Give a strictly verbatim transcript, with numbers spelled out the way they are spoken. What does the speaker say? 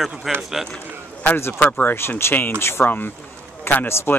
Prepared for that. How does the preparation change from kind of splitting?